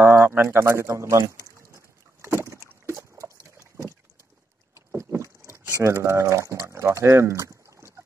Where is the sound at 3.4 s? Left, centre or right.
Right.